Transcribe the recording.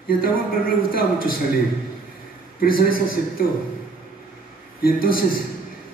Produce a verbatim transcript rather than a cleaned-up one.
Y a Atahualpa no le gustaba mucho salir, pero esa vez aceptó. Y entonces